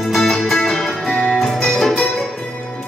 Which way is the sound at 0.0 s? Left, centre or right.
Centre.